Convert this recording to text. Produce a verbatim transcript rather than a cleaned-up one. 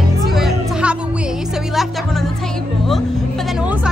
To, uh, to have a wee, so we left everyone at the table. But then also.